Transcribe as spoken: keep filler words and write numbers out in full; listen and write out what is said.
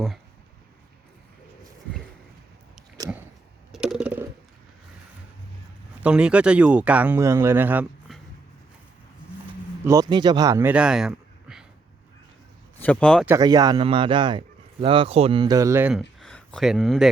ตรงนี้ก็จะอยู่กลางเมืองเลยนะครับ รถนี่จะผ่านไม่ได้ครับ เฉพาะจักรยานมาได้ แล้วก็คนเดินเล่นเข็นเด็ก